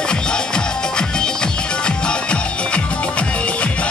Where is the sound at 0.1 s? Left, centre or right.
Left.